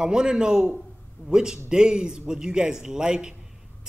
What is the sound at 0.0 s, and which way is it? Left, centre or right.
Speech, centre.